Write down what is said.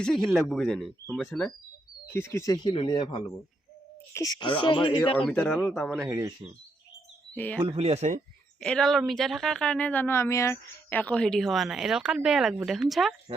শিল লাগব কিজানি, গম পাইছে না? খিচখিচে শিল হ'লে ভাল হ'ব। আৰু আমাৰ এই অমিতাডাল তাৰমানে হেৰি হৈছে, ফুল ফুলি আছে। এইডাল অমিতা থকাৰ কাৰণে জানো আমি আৰু একো হেৰি হোৱা নাই। এইডাল কাটবাই লাগব দে, শুনছা?